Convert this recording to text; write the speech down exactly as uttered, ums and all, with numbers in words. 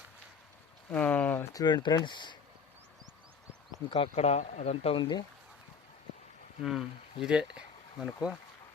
ఆ, చూడండి ఫ్రెండ్స్, ఇంకా అక్కడ అదంతా ఉంది. ఉమ్, ఇదే మనకు.